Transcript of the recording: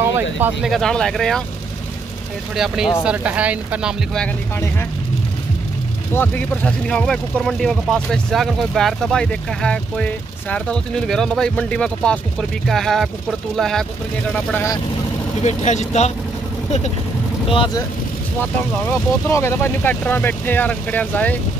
भाई पास लेकर जाने लग रहे हैं। ये थोड़ी अपनी शर्ट है, इन पर नाम लिखवाएगा, लिखाने हैं। तो आगे की प्रोसेसिंग दिखाऊंगा भाई। कुकर मंडी में कपास बेच जा, अगर कोई बैर तो भाई देखा है, कोई शहर था तो 3 दिन बेरा होता भाई। मंडी में कपास कुकर बिका है, कुकर तूला है, कुकर क्या करना पड़ा है, जो बैठे है जीता। तो आज स्वाद जाऊंगा, बहुत दिन हो गए थे भाई न्यू कैंटर में बैठे यार, गड़िया जाए।